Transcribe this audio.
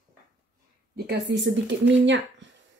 Dikasih sedikit minyak.